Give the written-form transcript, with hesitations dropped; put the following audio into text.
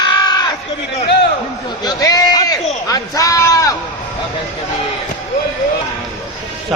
800.